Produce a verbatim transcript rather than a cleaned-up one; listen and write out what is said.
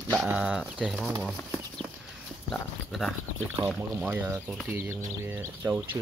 ដាក់ចេះមកបងដាក់ក្រដាសពីក្រោមមកកុំឲ្យកូនទាយើងវាចូលជឿ។